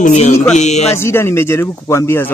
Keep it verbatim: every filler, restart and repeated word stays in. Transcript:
Uniambie. Mashida nimejaribu kukwambia.